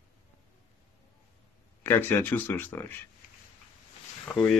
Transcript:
Как себя чувствуешь-то вообще? Хуя.